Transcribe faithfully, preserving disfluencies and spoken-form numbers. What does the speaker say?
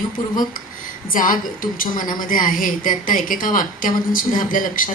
जाणीवपूर्वक जाग तुमच्या मनामध्ये आहे, ते आता एकेका वाक्यामधून सुद्धा आपल्या लक्षात.